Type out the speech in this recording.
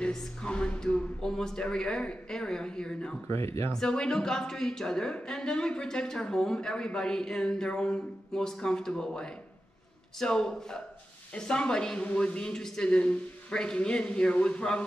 Is common to almost every area here now. Great, yeah. So we look after each other, and then we protect our home, everybody in their own most comfortable way. So somebody who would be interested in breaking in here would probably